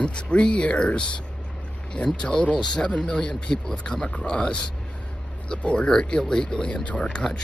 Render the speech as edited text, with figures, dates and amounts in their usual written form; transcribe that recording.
In 3 years, in total, 7 million people have come across the border illegally into our country.